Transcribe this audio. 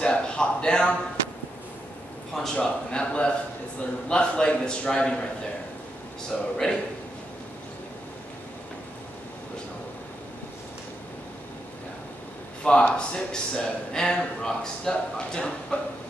Step, hop down, punch up. And that left, it's the left leg that's driving right there. So ready? There's no yeah. 5, 6, 7, and rock, step, hop down.